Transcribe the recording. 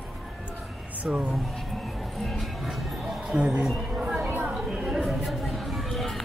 So maybe.